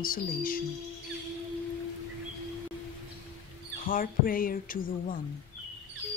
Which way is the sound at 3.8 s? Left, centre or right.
Left.